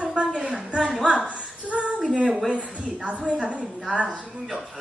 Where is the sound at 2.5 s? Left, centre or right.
Right.